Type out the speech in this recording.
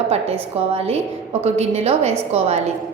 పట్టేసుకోవాలి. ఒక గిన్నెలో వేసుకోవాలి.